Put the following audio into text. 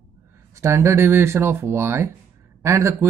Standard deviation of y and the